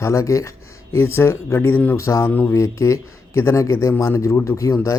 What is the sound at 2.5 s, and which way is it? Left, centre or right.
Speech, left.